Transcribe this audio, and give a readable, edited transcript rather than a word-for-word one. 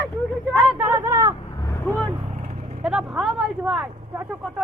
দাঁড়া দাঁড়া, শুন, এটা ভালো বলছি ভাই, কত।